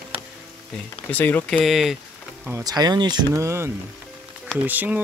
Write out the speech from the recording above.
네, 그래서 이렇게 자연이 주는 그 식물.